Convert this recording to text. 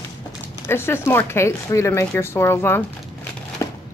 It's just more cakes for you to make your swirls on.